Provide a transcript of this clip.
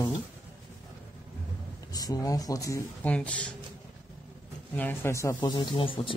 So 140.95, so approximately 140.